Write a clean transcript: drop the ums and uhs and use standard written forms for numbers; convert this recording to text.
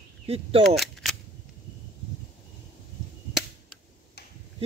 ヒット。